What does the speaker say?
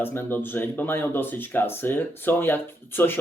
Będą drzeć, bo mają dosyć kasy. Są jak coś.